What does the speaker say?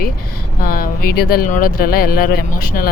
ವಿಡಿಯೋದಲ್ಲಿ ನೋಡೋದ್ರಲ್ಲ, ಎಲ್ಲರೂ ಎಮೋಷ್ನಲ್.